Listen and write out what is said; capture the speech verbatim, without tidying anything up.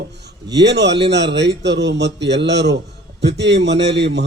ಏನು ಅಲ್ಲಿನ ರೈತರು ಮತ್ತು ಎಲ್ಲರೂ ಪ್ರತಿ ಮನೆಯಲ್ಲಿ.